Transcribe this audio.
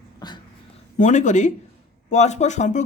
মনে করি পরস্পর সম্পর্ক।